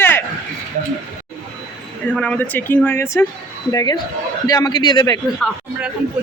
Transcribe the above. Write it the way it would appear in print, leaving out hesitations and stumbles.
এখন আমাদের চেকিং হয়ে গেছে ব্যাগের। দিয়ে আমাকে দিয়ে দে ব্যাগ। আমরা এখন।